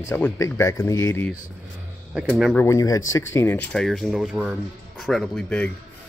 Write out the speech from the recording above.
That was big back in the 80s. I can remember when you had 16-inch tires and those were incredibly big.